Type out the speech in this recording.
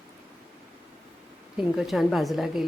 हिंग छान भाजला गेला.